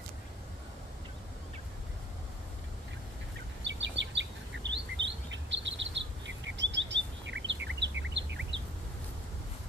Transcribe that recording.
(no speech)